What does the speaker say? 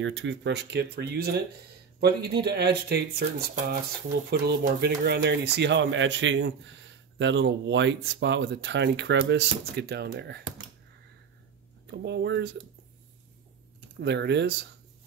Your toothbrush kit for using it. But you need to agitate certain spots. We'll put a little more vinegar on there, and you see how I'm agitating that little white spot with a tiny crevice. Let's get down there. Come on, where is it? There it is.